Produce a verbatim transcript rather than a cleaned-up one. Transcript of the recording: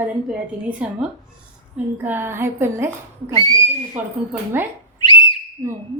అదని తినేసాము. ఇంకా అయిపోయింది కంప్లీట్. ఇంకా పడుకుని పోవడమే.